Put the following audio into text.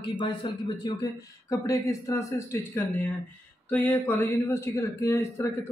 की 22 साल की बच्चियों के कपड़े किस तरह से स्टिच करने हैं। तो ये कॉलेज यूनिवर्सिटी के लड़के हैं, इस तरह के।